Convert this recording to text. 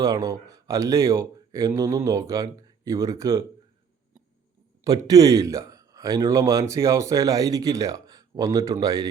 ആണോ അല്ലയോ എന്നൊന്നും നോക്കാൻ ഇവർക്ക് പറ്റുകയില്ല. അതിനുള്ള മാനസികാവസ്ഥയിലായിരിക്കില്ല വന്നിട്ടുണ്ടായിരിക്കുക.